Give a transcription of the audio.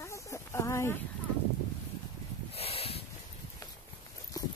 Ay.